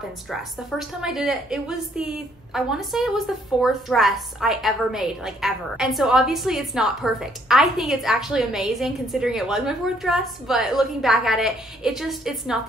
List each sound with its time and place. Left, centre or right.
0.3 s a woman's voice: centre